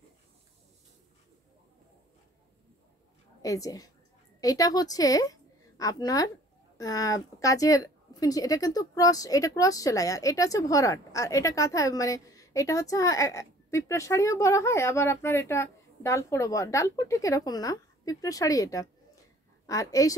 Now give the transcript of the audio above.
এই যে এটা হচ্ছে আপনার কাজের ফিনিশিং, এটা কিন্তু ক্রস, এটা ক্রস সেলাই, আর এটা হচ্ছে ভরাট, আর এটা কাঁথা, মানে এটা হচ্ছে পিঁপড়ার শাড়িও বলা হয়, আবার আপনার এটা ডালফোড়ও বলা, ডালফোড় ঠিক এরকম না, পিঁপড়ার শাড়ি এটা। আর এই।